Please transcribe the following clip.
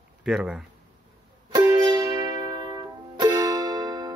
Первая.